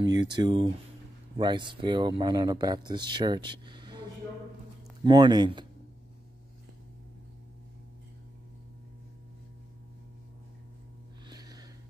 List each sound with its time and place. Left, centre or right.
0.0 s speech: centre
5.0 s speech: centre
11.2 s a sound: centre